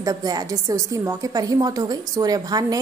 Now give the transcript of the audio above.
दब गया, जिससे उसकी मौके पर ही मौत हो गई। सूर्यभान ने